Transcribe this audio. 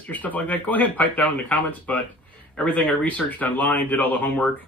Or stuff like that, go ahead and pipe down in the comments. But everything I researched online, did all the homework.